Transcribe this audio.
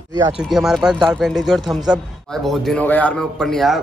ये आ चुकी है हमारे पास डार्क फैंटेसी और थम्स अप। भाई बहुत दिन हो गए यार मैं ऊपर नहीं आया।